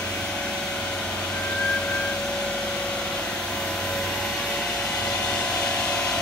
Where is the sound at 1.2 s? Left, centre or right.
Centre.